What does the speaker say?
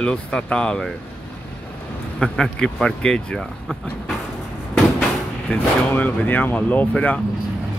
Lo statale che parcheggia. Attenzione, lo vediamo all'opera.